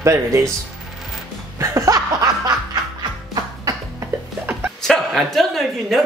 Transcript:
There it is. So, I don't know if you